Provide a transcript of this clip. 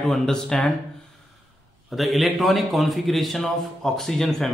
To understand the electronic configuration of oxygen family.